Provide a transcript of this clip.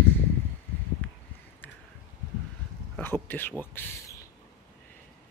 I hope this works.